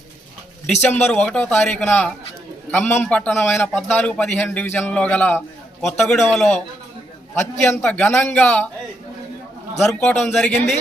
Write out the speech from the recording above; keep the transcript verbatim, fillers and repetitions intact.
December ఒకటో తారీఖున ఖమ్మం పట్టణమైన పద్నాలుగు పదిహేను డివిజన్లో గల కొత్తగూడెంలో అత్యంత ఘనంగా జరుపుకోవడం జరిగింది.